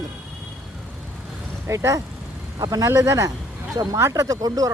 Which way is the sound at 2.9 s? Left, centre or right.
Right.